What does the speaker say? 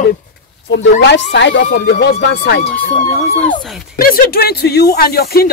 From the wife's side or from the husband's side? From the husband's side. Ministry doing to you and your kingdom?